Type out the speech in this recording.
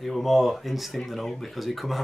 It were more instinct than all because it come out.